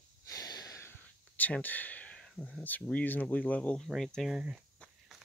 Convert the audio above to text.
Tent, that's reasonably level right there.